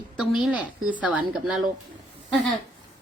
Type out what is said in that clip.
ตรงนี้แหละคือสวรรค์กับนรก